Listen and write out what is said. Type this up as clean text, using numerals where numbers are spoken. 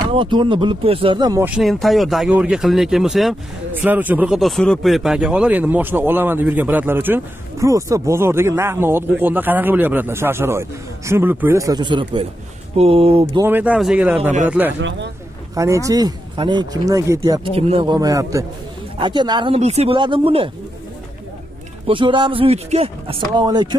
Ma'lumot o'rnida bilib qo'yasizlarda, mashina endi tayyor, договор ga qilinayotgan bo'lsa ham sizlar uchun bir qator so'rab qo'yapman akaxonlar. Endi mashina olaman deb yurgan брат lar uchun просто bozordagi narx-navo Qo'qonda qanaqa bo'lyapti, брат lar, shart sharoit. Shuni bilib qo'yinglar, sizlar uchun so'rab qo'ydim. Xo'p, davom etamiz egalaridan, брат lar. Qanichi, qani kimdan ketyapti, kimdan qolmayapti? Aka, narxini bilsak bo'ladimi buni? Qo'shaveramizmi YouTube'ga? Assalomu alaykum.